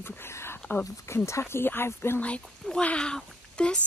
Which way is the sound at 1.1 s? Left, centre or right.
Left.